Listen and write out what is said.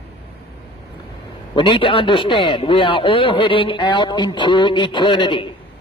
We need to understand we are all heading out into eternity.